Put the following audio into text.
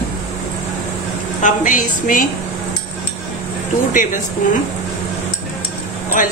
अब मैं इसमें 2 टेबलस्पून ऑयल।